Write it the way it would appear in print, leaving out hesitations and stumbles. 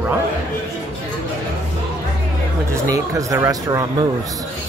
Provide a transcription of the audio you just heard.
Which is neat because the restaurant moves.